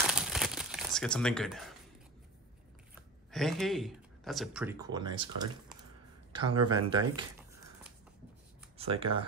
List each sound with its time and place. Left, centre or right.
0.0 s crumpling: centre
3.3 s speech: centre
8.7 s speech: centre